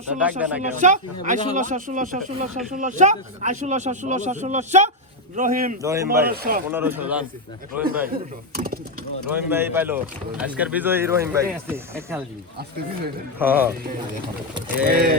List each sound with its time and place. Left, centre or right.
0.1 s speech: centre
0.7 s speech: right
5.8 s speech: centre
6.2 s speech: right
6.7 s speech: centre
8.1 s speech: right
9.3 s speech: centre
13.4 s speech: centre
14.8 s speech: right